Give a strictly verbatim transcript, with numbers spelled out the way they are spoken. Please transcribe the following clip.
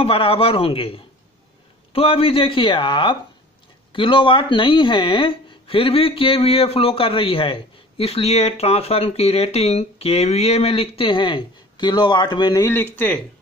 बराबर होंगे। तो अभी देखिए आप, किलोवाट नहीं है फिर भी केवीए फ्लो कर रही है, इसलिए ट्रांसफार्मर की रेटिंग केवीए में लिखते हैं, किलोवाट में नहीं लिखते।